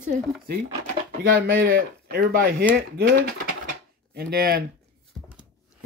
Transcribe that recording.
See? You guys made it. Everybody hit good. And then.